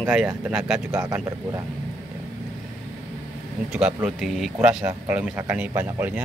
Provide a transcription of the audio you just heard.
Enggak ya, tenaga juga akan berkurang. Ini juga perlu dikuras ya, kalau misalkan ini banyak olinya.